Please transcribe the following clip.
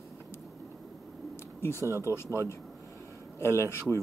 Iszonyatos nagy ellensúly.